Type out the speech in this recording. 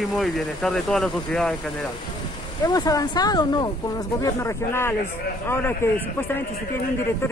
Y bienestar de toda la sociedad en general. ¿Hemos avanzado o no con los gobiernos regionales? Ahora que supuestamente se tiene un director